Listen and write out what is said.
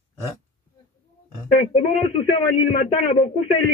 Ebongo susi yango nini? Matanga bokufeli.